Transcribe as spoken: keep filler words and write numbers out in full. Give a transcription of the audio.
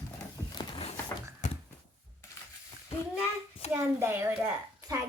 പിന്നെ ഞാൻ ദേ ഒരു.